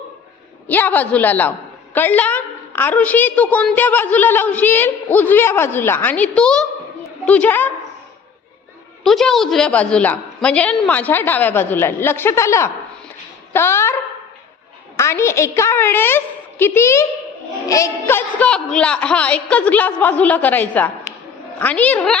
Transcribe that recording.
या बाजूला लाव. कळला? आरुषी, तू कोणत्या बाजूला लावशील? उजव्या बाजूला. आणि तू तुझ्या तुझ्या उजव्या बाजूला, म्हणजे माझ्या डाव्या बाजूला. लक्षात आलं? तर आणि एका वेळेस किती? एकच ग्लास बाजूला करायचा आणि.